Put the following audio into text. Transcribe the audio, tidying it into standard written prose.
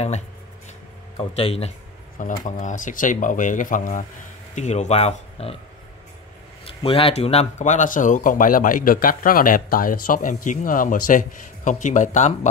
Này, cầu chì này, phần là phần sexy bảo vệ cái phần tín hiệu đầu vào. Đấy. 12 triệu năm các bác đã sở hữu con 707 XD cắt rất là đẹp tại shop em Chiến MC 0978.